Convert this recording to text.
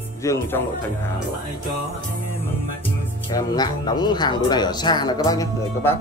Riêng trong nội thành Hà Nội. Em ngại đóng hàng đôi này ở xa là các bác nhé, để các bác.